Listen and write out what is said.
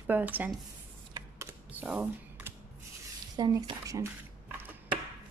Burton. So the next action.